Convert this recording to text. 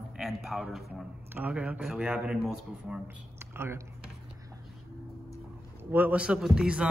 And powder form. Okay. So we have it in multiple forms. Okay. What's up with these?